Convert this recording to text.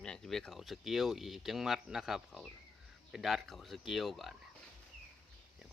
ยังสิไปเข้าสเกลอีกจังมัดนะครับ เขาไปดัดเข้าสเกลบาดนี้